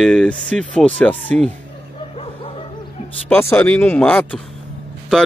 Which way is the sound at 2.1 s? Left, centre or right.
Left.